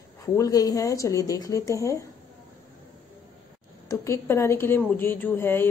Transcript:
फूल गई है। चलिए देख लेते हैं। तो केक बनाने के लिए मुझे जो है ये